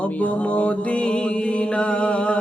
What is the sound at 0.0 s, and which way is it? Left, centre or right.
Mantra, left.